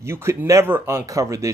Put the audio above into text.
You could never uncover this.